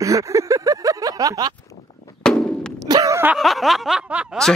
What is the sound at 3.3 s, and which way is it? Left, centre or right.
Speech, centre.